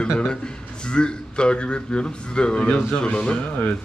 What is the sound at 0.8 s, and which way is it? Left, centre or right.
A man's voice, left.